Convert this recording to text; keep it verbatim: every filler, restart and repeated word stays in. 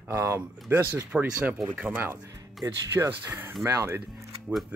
Um, this is pretty simple to come out. It's just mounted with